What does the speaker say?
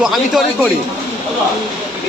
আমি তো অনেক করি।